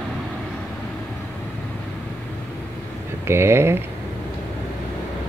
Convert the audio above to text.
Oke.